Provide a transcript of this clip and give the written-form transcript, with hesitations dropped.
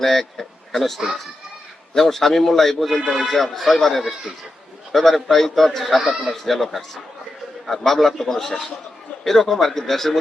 অনেক হেনস্থ হয়েছি। যেমন শামীম মোল্লা এই পর্যন্ত হয়েছে 6 বার অ্যারেস্ট হয়েছে, 6 বারে প্রায় তো 7-8 মাস জেলও খাটছে, আর মামলার তো কোনো শেষ নেই। এরকম আর কি দেশের।